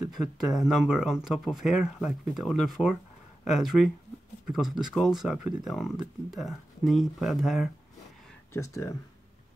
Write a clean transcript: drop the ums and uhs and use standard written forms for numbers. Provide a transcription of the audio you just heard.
Put the number on top of here, like with the other 3, because of the skull. So I put it on the knee pad here, just.